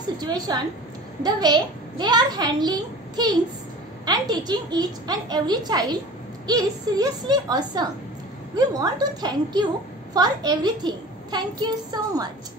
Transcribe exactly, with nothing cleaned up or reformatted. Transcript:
Situation, the way they are handling things and teaching each and every child is seriously awesome. We want to thank you for everything. Thank you so much.